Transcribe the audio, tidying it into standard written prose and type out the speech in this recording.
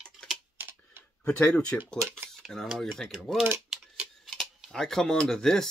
Potato chip clips. And I know you're thinking, what? I come onto this.